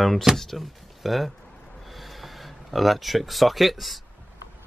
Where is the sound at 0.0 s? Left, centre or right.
Centre.